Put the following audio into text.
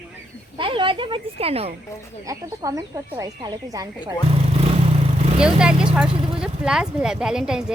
তাহলে লজ্জা পাচ্ছিস কেন? একটা তো কমেন্ট করতে পারিস, তাহলে তো জানতে পারবি। যেহেতু আজকে সরস্বতী পুজো plus Valentine's day.